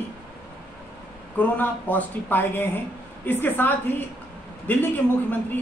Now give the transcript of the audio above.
Corona positive पाए गए हैं। इसके साथ ही दिल्ली के मुख्यमंत्री